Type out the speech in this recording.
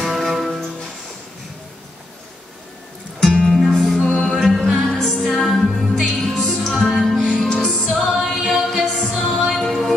Una forma bastante inusual, yo soy lo que soy.